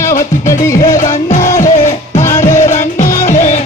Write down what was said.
வச்சுக்கடி. தன்னானே நானே தன்னானே.